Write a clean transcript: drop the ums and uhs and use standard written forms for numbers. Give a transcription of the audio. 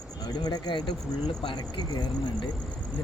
അവിടെ ഇവിടെയൊക്കെ ആയിട്ട് ഫുള്ള് പരക്കി കയറുന്നുണ്ട്.